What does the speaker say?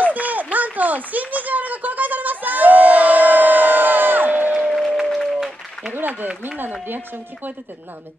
してなんと新ビジュアルが公開されました。いや、裏でみんなのリアクション聞こえててんな、めっ。